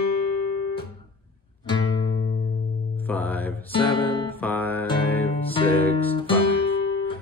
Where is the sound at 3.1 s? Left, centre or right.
Centre.